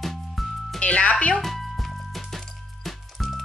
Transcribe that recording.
El apio.